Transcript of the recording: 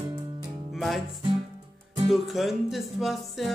Meinst, du könntest was